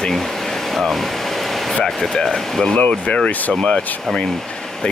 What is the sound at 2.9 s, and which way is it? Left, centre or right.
Speech, left.